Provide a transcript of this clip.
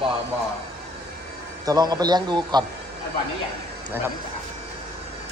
บ่อ จะลองเอาไปเลี้ยงดูก่อน บ่อนี้ใหญ่ นะครับ